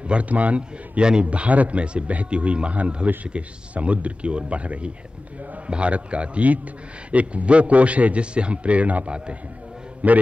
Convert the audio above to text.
वर्तमान यानी भारत में से बहती हुई महान भविष्य के समुद्र की ओर बढ़ रही है। भारत का अतीत एक वो कोश है जिससे हम प्रेरणा पाते हैं। मेरे।